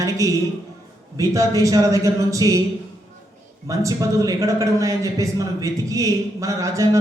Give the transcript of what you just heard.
దానికి మిగతా దేశాల దగ్గర నుంచి మంచి పద్ధతులు ఎక్కడెక్కడ ఉన్నాయని చెప్పేసి మనం వెతికి మన రాజ్యాంగం.